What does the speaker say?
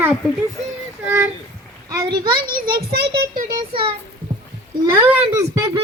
Happy to see you, sir. Everyone is excited today, sir. Love and respect.